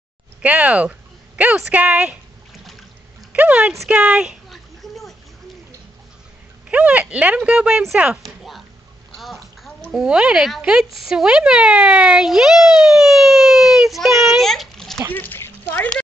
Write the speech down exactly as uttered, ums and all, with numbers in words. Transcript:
Go. Go, Sky. Come on, Sky. Come on, you can do it. You can do it. Come on. Let him go by himself. Yeah. Uh, I want to What a drown. good swimmer. Yay, Want to do it Sky. again? Yeah. You're farther.